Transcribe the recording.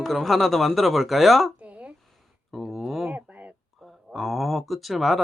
그럼 하나 더 만들어 볼까요? 네. 오. 말고. 끝을 말아.